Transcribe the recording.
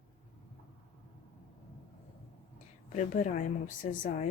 Прибираємо все зайве.